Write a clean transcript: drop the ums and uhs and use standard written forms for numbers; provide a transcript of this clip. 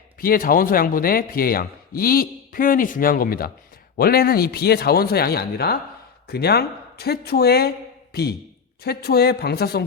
B의 자원소 양분의 B의 양. 이 표현이 중요한 겁니다. 원래는 이 B의 자원소 양이 아니라 그냥 최초의 B, 최초의 방사성.